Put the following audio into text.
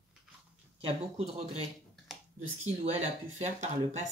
Qui a beaucoup de regrets de ce qu'il ou elle a pu faire par le passé.